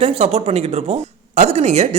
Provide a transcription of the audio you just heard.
Time support பண்ணிக்கிட்டு இருப்போம். அதுக்கு நீங்கள்